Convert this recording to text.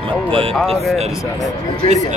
أول حاجة تسأل.